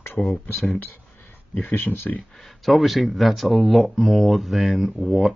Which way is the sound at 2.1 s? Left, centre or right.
Left.